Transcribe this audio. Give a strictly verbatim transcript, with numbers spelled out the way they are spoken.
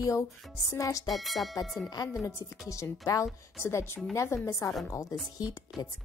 Smash that sub button and the notification bell so that you never miss out on all this heat. Let's